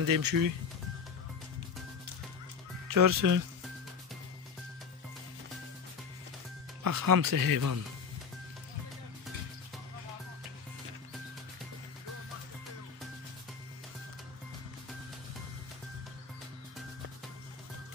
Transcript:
Demişik. Görürsün. Bax, hamısı heyvandır.